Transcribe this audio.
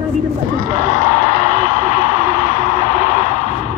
Di tempat kerja.